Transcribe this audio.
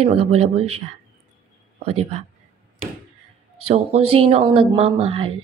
Maghabol-habol siya. O, di ba? So, kung sino ang nagmamahal,